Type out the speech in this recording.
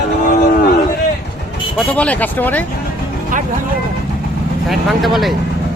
কত বলে কাস্টমারে? 60 ভাঙতে বলে।